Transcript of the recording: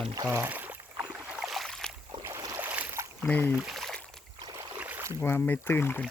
มันก็ ไม่ เรียกว่าไม่ตื้นจน